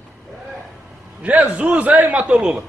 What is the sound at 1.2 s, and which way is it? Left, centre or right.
A man's voice, right.